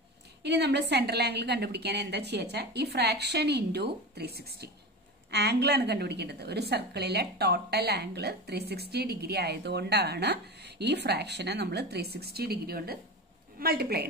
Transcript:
ഇനി നമ്മൾ central angle കണ്ടുപിടിക്കാൻ എന്താ ചെയ്യുക വെച്ചാൽ ഈ fraction into 360 ആംഗിളാണ് കണ്ടുപിടിക്കേണ്ടത്. ഒരു സർക്കിളിലെ total angle 360 degree ആയതുകൊണ്ടാണ് ഈ ഫ്രാക്ഷനെ നമ്മൾ 360 ഡിഗ്രി കൊണ്ട് മൾട്ടിപ്ലൈ.